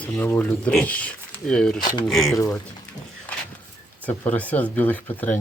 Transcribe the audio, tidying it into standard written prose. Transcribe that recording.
На волю дрищ, я її вирішив не закривати. Це порося з білих петрень.